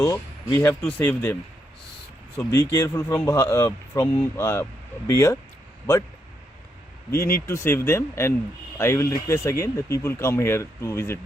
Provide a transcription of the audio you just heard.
So we have to save them. So be careful from bear, but we need to save them, and I will request again the people come here to visit.